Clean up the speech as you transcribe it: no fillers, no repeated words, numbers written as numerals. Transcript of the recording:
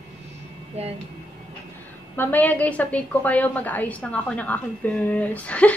Yan. Mamaya guys, update ko kayo. Mag-aayos lang ako ng aking face.